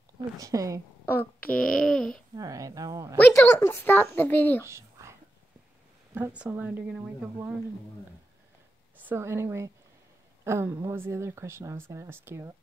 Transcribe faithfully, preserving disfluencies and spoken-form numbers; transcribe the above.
Okay. Okay. All right, I won't. Wait, don't stop the video. Shh, what? Not so loud, you're gonna wake up Lauren. So anyway, um, what was the other question I was gonna ask you?